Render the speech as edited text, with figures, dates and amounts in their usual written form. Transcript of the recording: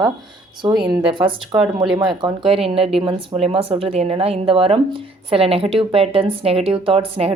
so இந்த first card மூலிமா, conquer inner demons மூலிமா சொல்கிறது என்னென்னா, இந்த வாரம் சில negative patterns, negative thoughts,